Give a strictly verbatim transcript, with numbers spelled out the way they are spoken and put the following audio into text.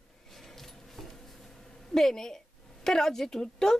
Bene, per oggi è tutto.